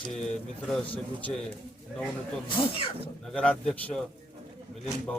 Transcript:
मित्र सेलूचे नवनूतन नगराध्यक्ष मिलिंद भाऊ.